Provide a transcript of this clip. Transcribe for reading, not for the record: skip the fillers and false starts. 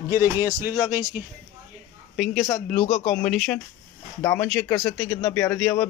ये देखिए स्लीव्स आ गई इसकी, पिंक के साथ ब्लू का कॉम्बिनेशन। दामन चेक कर सकते हैं कितना प्यारा दिया हुआ है।